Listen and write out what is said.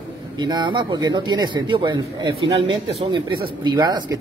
Y nada más, porque no tiene sentido, porque finalmente son empresas privadas que